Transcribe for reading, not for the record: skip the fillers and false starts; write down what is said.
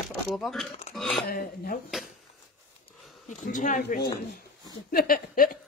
Put a glove on. No. You can try for it.